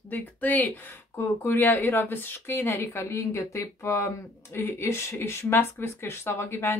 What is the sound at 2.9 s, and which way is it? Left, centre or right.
Speech, left.